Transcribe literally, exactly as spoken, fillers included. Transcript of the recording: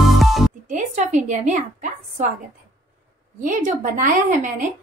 The taste of India में आपका स्वागत है। ये जो बनाया है मैंने।